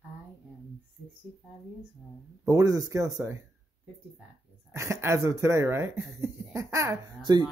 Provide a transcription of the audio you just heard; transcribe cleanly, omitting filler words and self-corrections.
I am 65 years old. But what does the scale say? 55 years old. As of today, right? As of today. So